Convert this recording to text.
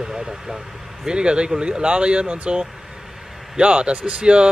Weiter, klar. Weniger Regularien und so. Ja, das ist hier.